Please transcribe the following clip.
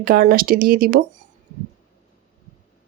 গার্নাশটি দিয়ে দিব।